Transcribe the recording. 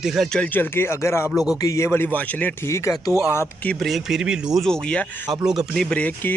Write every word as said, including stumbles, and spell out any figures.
देखा चल चल के अगर आप लोगों की ये वाली वाशलें ठीक है तो आपकी ब्रेक फिर भी लूज़ हो गई है। आप लोग अपनी ब्रेक की।